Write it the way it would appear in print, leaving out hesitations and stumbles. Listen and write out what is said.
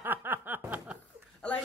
อะไร